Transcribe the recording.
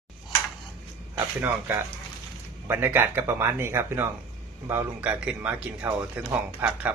ครับพี่น้องก็ บรรยากาศก็ประมาณนี้ครับพี่น้องบ่าวลุงก็ขึ้นมากินข้าวถึงห้องพักครับ